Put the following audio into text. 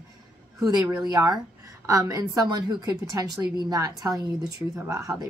who they really are, and someone who could potentially be not telling you the truth about how they